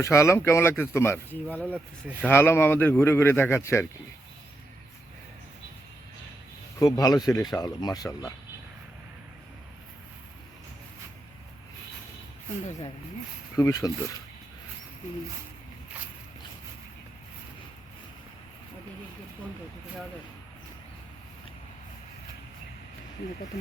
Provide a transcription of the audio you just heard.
শাহ আলম, কেমন লাগতেছে তোমার? জি, ভালো লাগতেছে। শাহ আলম আমাদের ঘুরে ঘুরে দেখাচ্ছে আর কি। খুব ভালো ছেলে শাহ আলম, মাশাআল্লাহ। সুন্দর জায়গা, হ্যাঁ? খুবই সুন্দর। ওদিকে গেট বন্ধ, ওদিকে যাওয়া যাবে না। কত।